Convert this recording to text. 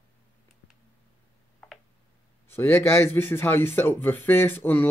So yeah guys, this is how you set up the face unlock.